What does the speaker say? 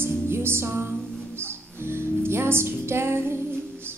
Sing you songs of yesterdays.